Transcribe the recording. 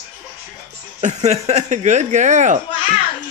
Good girl. Wow.